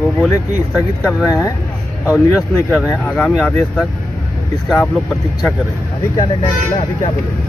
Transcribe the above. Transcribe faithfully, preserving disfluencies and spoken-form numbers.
वो बोले कि स्थगित कर रहे हैं और निरस्त नहीं कर रहे हैं, आगामी आदेश तक इसका आप लोग प्रतीक्षा करें। अभी क्या निर्णय निकला, अभी क्या बोले?